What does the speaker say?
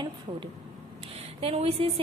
And fluorine. Then we see.